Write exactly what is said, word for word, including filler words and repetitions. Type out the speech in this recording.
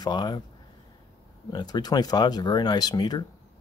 Uh, three twenty-five is a very nice meter.